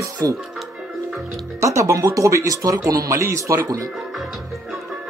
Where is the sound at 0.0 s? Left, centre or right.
Right.